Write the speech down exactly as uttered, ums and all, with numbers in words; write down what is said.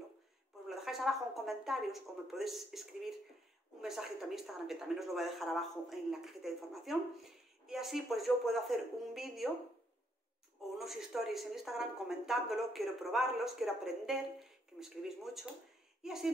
Pues me lo dejáis abajo en comentarios o me podéis escribir un mensajito a mi Instagram, que también os lo voy a dejar abajo en la cajita de información. Y así pues yo puedo hacer un vídeo o unos stories en Instagram comentándolo, quiero probarlos, quiero aprender, que me escribís mucho, y así.